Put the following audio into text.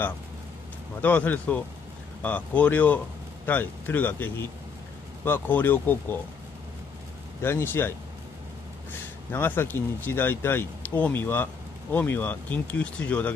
また忘れそう。広陵対敦賀気比は広陵高校。第2試合、長崎日大対近江は緊急出場だ。